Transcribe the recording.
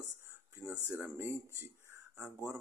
Financeiramente, agora.